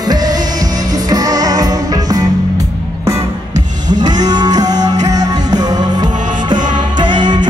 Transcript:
Make a stand. When you call Kathy, your full stop.